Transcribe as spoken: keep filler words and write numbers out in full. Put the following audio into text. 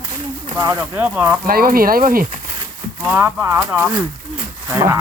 บ่เอาดอกเด้อหมอบ ไรบ่พี่ไรบ่พี่ หมอบบ่เอาดอก ไหนล่ะ